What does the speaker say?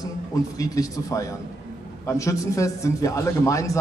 Und friedlich zu feiern. Beim Schützenfest sind wir alle gemeinsam.